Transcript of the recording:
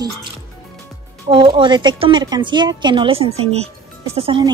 O detecto mercancía que no les enseñé. Estas salen en